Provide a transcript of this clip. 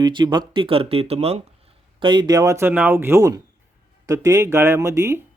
देवीची भक्ती करते, तर मग काही देवाचं नाव घेऊन तर ते गळ्यामध्ये.